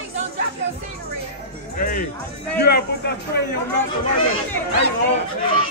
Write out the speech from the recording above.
Don't drop your cigarette. Hey, you gotta put that spray in your mouth right there. Hey, oh.